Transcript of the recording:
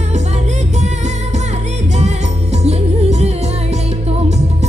வருக வருக என்று அழைத்தோம்.